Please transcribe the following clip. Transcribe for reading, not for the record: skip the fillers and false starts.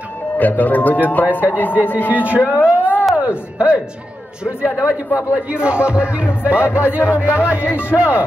Который будет происходить здесь и сейчас. Эй! Друзья, давайте поаплодируем, поаплодируем. Поаплодируем, давайте еще!